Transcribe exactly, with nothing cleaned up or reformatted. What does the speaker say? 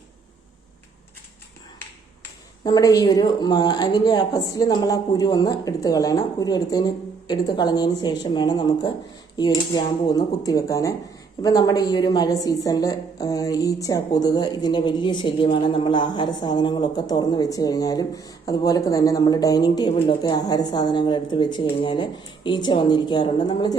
നമ്മുടെ ഈ ഒരു അതിന്റെ ഫസ്റ്റിൽ നമ്മൾ ആ കുരു ഒന്ന് എടുത്ത് കളയണം. കുരു എടുത്തതിന് എടുത്ത് കളഞ്ഞതിന് ശേഷം വേണം നമുക്ക് ഈ ഒരു ഗ്രാമ്പു ഒന്ന് കുത്തി വെക്കാൻ. ഇപ്പം നമ്മുടെ ഈ ഒരു മഴ സീസണിൽ ഈച്ച, കൊതുക് ഇതിന്റെ വലിയ ശല്യമാണ്. നമ്മൾ ആഹാര സാധനങ്ങളൊക്കെ തുറന്ന് വെച്ച് കഴിഞ്ഞാലും അതുപോലൊക്കെ തന്നെ നമ്മൾ ഡൈനിങ് ടേബിളിലൊക്കെ ആഹാര സാധനങ്ങൾ എടുത്ത് വെച്ച് കഴിഞ്ഞാൽ ഈച്ച വന്നിരിക്കാറുണ്ട്. നമ്മൾ.